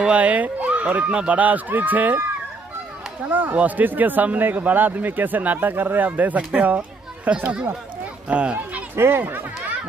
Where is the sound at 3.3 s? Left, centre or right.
Right.